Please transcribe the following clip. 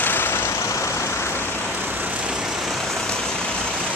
(no speech)